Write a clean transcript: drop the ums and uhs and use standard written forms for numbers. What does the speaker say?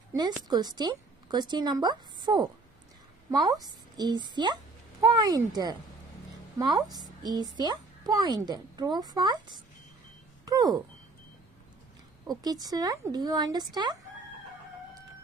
Next question, question number 4. Mouse is a pointer. Mouse is a pointer. True or false? True. Okay children, do you understand?